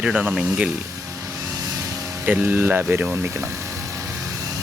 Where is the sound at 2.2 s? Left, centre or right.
Right.